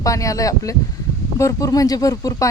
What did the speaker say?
पाणी आलंय आपले, भरपूर म्हणजे भरपूर पाणी.